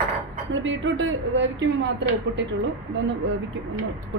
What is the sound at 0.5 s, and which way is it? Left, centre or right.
Speech, right.